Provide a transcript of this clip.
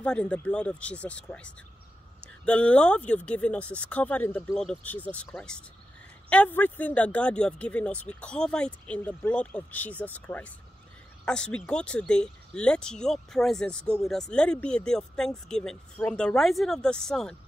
In the blood of Jesus Christ. The love you've given us is covered in the blood of Jesus Christ. Everything that God you have given us, we cover it in the blood of Jesus Christ. As we go today, let your presence go with us. Let it be a day of thanksgiving from the rising of the sun.